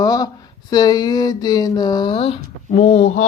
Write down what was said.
Seyyidina Muhammed.